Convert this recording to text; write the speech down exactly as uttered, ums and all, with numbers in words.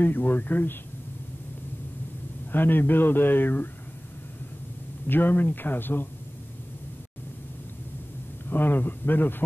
Workers, and he built a German castle on a bit of